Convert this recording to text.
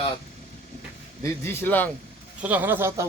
네 신랑 초장 하나 사왔다고.